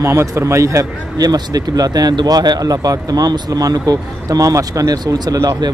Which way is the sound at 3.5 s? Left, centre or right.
Right.